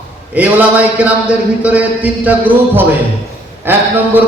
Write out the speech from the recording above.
এই ওলামায়ে কেরামদের ভিতরে তিনটা গ্রুপ হবে। এক নম্বর।